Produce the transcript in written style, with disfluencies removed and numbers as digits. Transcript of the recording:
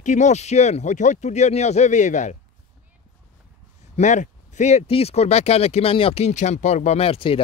Ki most jön, hogy hogy tud jönni az övével? Mert 9:30-kor be kell neki menni a Kincsem Parkba a Mercedes.